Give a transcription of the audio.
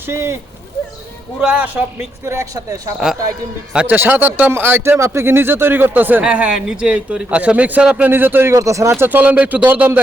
পুরা সব মিক্স করে একসাথে 7-8টা আইটেম মিক্স। আচ্ছা, 7-8টা আইটেম আপনি কি নিজে তৈরি করতেছেন? হ্যাঁ, নিজেই তৈরি করি। আচ্ছা, মিক্সার আপনি নিজে তৈরি করতেছেন। আচ্ছা চলেন ভাই একটু দরদাম।